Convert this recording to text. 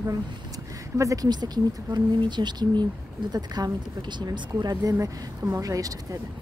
Chyba z jakimiś takimi topornymi, ciężkimi dodatkami, typu jakieś, nie wiem, skóra, dymy, to może jeszcze wtedy.